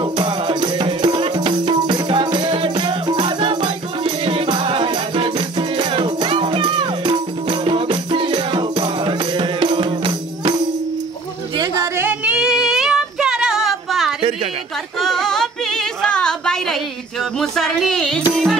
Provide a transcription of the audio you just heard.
जे गरे नि अप्ठ्यारो पारी घरको पिसा बाहिरै थियो मुसर्नी।